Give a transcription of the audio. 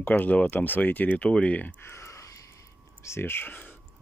У каждого там свои территории. Все ж.